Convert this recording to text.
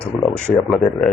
কথাগুলো অবশ্যই আপনাদের।